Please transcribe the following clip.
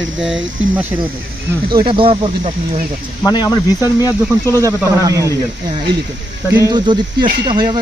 দেয়, 3 মাসেরও দেয়, কিন্তু ওইটা দেওয়ার পর কিন্তু আপনি ইয়ে হয়ে যাচ্ছে। মানে আমার ভিসার মেয়াদ যখন চলে যাবে তখন আমি ইলিগাল। ইলিগাল। কিন্তু যদি টিআরসিটা হয়ে যায়।